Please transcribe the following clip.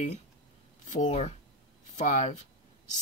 4, 5,